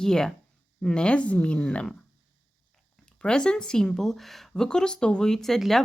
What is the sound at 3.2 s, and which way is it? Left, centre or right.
A woman's voice, centre.